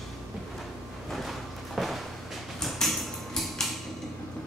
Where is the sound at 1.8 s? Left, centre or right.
Centre.